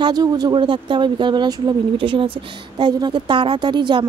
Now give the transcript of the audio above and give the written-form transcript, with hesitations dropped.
সাজুগুজু করে থাকতে হবে। বিকালবেলা শুনলাম ইনভিটেশন আছে, তাই জন্য ওকে তাড়াতাড়ি জামা।